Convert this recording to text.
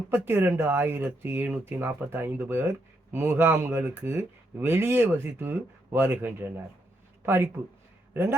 32,745 பேர் முகாம்களுக்கு வெளியே வசித்து வருகின்றனர். படிப்பு.